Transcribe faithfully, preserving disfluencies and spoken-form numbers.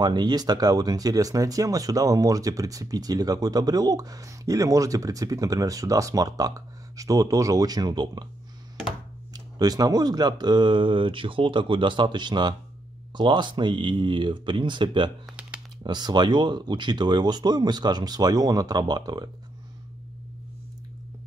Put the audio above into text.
Есть такая вот интересная тема. Сюда вы можете прицепить или какой-то брелок, или можете прицепить, например, сюда SmartTag, что тоже очень удобно. То есть, на мой взгляд, чехол такой достаточно классный и, в принципе, свое, учитывая его стоимость, скажем, свое он отрабатывает.